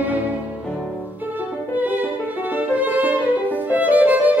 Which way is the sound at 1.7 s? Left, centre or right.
Right.